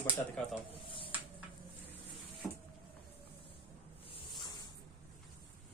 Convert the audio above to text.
दुपट्टा दिखाता हूँ।